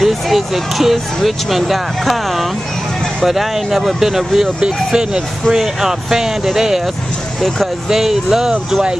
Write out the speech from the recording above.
This is a kissrichmond.com, but I ain't never been a real big fan of theirs because they love Dwight.